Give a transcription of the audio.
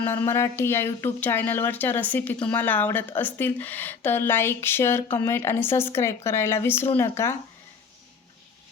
मराठी या YouTube चॅनलवरच्या recipe तुम्हाला आवडत असतील तर like, share, comment आणि सबस्क्राईब करायला विसरू नका.